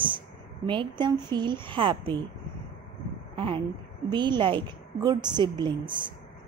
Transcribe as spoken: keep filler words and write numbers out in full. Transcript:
Make them feel happy and be like good siblings.